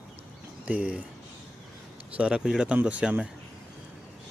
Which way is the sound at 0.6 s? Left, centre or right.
Centre.